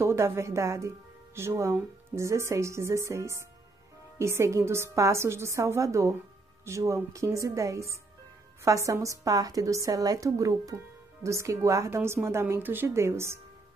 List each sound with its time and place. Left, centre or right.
0.0 s a woman's voice: right